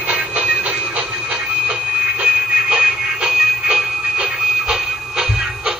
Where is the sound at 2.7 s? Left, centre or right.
Centre.